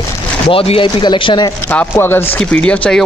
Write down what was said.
बहुत VIP collection है। आपको अगर इसकी PDF चाहिए।